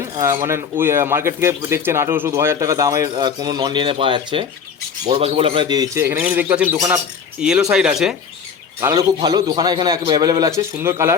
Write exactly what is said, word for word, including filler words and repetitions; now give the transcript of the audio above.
আহ, মানে ওই মার্কেট থেকে দেখছেন আঠেরোশো দু হাজার টাকা দামের আহ, কোনো নন ডিএনএ পাওয়া যাচ্ছে, বড় পাখি বলে আপনারা দিয়ে দিচ্ছে। এখানে কিন্তু দেখতে পাচ্ছেন দুখানা ইয়েলো সাইড আছে, কালারও খুব ভালো, দুখানা এখানে অ্যাভেলেবেল আছে, সুন্দর কালার।